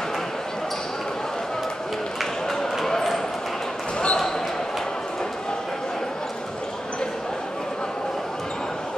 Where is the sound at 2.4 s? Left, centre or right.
Centre.